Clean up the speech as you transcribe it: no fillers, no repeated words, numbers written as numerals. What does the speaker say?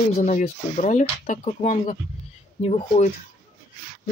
Занавеску убрали, так как Ванга не выходит.